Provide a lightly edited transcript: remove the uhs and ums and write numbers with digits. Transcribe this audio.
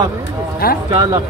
हाँ? 4 lakh.